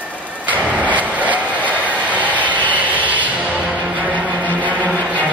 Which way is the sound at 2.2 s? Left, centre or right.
Right.